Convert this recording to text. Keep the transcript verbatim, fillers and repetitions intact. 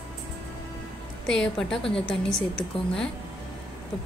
தேவைப்பட்டால் கொஞ்சம் தண்ணி சேர்த்துக்கோங்க. இப்போ